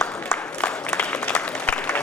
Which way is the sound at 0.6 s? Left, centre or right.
Centre.